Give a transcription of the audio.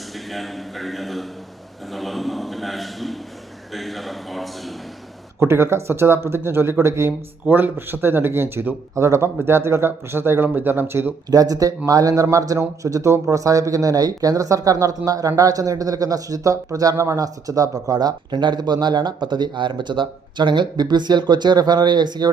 സൃഷ്ടിക്കാൻ കഴിഞ്ഞത് എന്നുള്ളത് നമുക്ക് നാഷണൽ ഡേറ്റ റെക്കോർഡ്സിലുണ്ട്. കുട്ടികൾക്ക് സ്വച്ഛതാ പ്രതിജ്ഞ ചൊല്ലിക്കൊടുക്കുകയും സ്കൂളിൽ വൃക്ഷത്തൈ നടുകയും ചെയ്തു. അതോടൊപ്പം വിദ്യാർത്ഥികൾക്ക് വൃക്ഷത്തൈകളും വിതരണം ചെയ്തു. രാജ്യത്തെ മാലിന്യ നിർമ്മാർജ്ജനവും ശുചിത്വവും പ്രോത്സാഹിപ്പിക്കുന്നതിനായി കേന്ദ്ര സർക്കാർ നടത്തുന്ന 2 ആഴ്ച നീണ്ടു നിൽക്കുന്ന ശുചിത്വ പ്രചാരണമാണ് സ്വച്ഛതാ പഖ്വാഡ. 2014-ലാണ് പദ്ധതി ആരംഭിച്ചത്. ചടങ്ങിൽ BPCL Kochi refinery executive.